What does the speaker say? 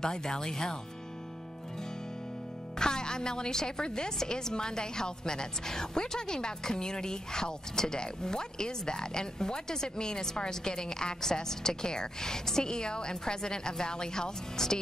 By Valley Health. Hi, I'm Melanie Schaefer. This is Monday Health Minutes. We're talking about community health today. What is that, and what does it mean as far as getting access to care? CEO and President of Valley Health, Steve